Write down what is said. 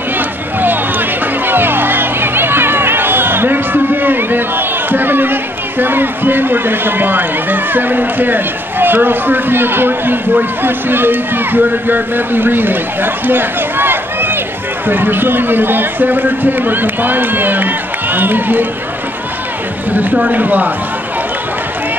Next event, event 7 and 10 we're going to combine. Event 7 and 10. Girls 13 and 14, boys 15 to 18, 200-yard medley relay. That's next. So if you're swimming in event 7 or 10, we're combining them when we get to the starting blocks.